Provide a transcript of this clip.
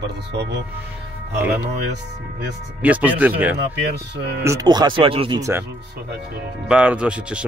Bardzo słabo, ale no jest pozytywnie. Na pierwszy rzut ucha słychać różnicę. Słychać różnicę. Bardzo się cieszymy.